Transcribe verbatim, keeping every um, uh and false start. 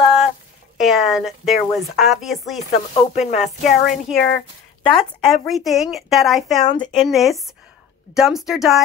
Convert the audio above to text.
And there was obviously some open mascara in here. That's everything that I found in this dumpster dive.